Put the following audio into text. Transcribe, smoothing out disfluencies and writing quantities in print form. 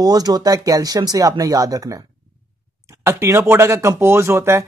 होता है कैल्शियम से, आपने याद रखना है। एक्टिनोपोडा का कंपोज होता है।